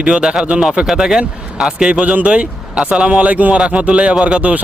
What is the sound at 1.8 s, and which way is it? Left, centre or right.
Speech, right.